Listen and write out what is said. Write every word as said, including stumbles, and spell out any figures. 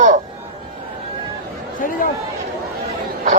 ছেড়ে যাও।